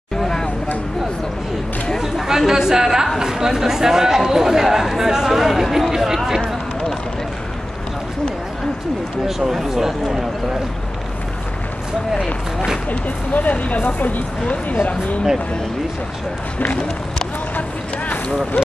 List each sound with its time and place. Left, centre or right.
2.2 s speech: centre
9.2 s speech: centre
12.9 s speech: left
17.6 s speech: left